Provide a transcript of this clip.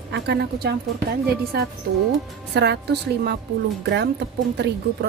Akan aku campurkan jadi satu 150 gram tepung terigu.